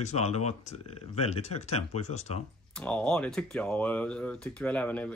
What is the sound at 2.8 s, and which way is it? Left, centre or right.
Speech, centre.